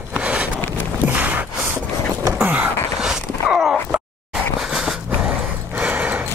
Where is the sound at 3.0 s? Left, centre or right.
Centre.